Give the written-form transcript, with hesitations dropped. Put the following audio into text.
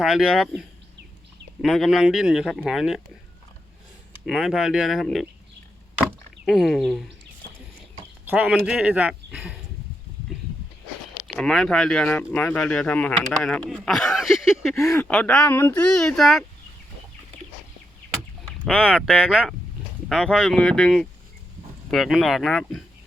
พายเรือครับ มันกำลังดิ้นอยู่ครับ หอยเนี่ย ไม้พายเรือนะครับนี่ โอ้โห เคาะมันที่ไอ้สัก เอาไม้พายเรือนะครับ ไม้พายเรือทำอาหารได้นะครับ เอาด้ามมันสิไอ้สัก แตกแล้ว เอาค่อยมือดึง เปลือกมันออกนะครับ